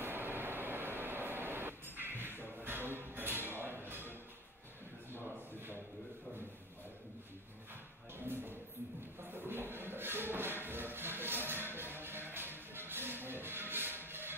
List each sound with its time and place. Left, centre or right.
0.0 s vehicle: right
2.4 s music: right
8.2 s a sound: right
9.2 s music: right